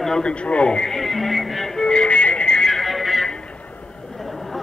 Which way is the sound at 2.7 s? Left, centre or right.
Centre.